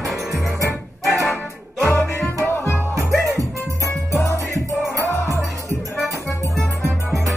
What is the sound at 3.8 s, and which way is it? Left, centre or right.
Music, left.